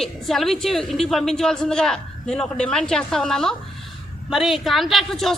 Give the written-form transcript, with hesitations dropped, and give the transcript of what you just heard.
సెలవు ఇచ్చి ఇంటికి పంపించవలసిందిగా నేను ఒక డిమాండ్ చేస్తూ ఉన్నాను. మరి కాంట్రాక్ట్.